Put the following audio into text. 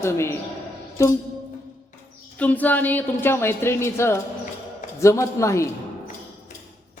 तुम्ही. तुमचं आणि तुमच्या मैत्रिणीचं जमत नाही.